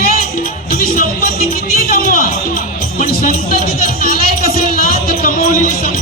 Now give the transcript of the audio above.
तुम्ही संपत्ती किती कमवा, पण संतती जर नालायक असेल ना, तर कमवलेली संपत्ती.